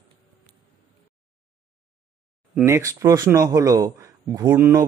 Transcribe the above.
Next প্রশ্ন হল, ঘূর্ণ।